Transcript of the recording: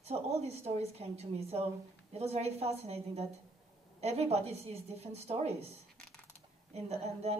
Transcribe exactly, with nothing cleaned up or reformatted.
So all these stories came to me. So it was very fascinating that everybody sees different stories. In the, and then.